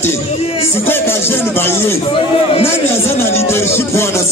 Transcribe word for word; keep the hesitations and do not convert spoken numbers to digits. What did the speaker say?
Te. Sikoyo bajeune baye, nani aza na leadership wana?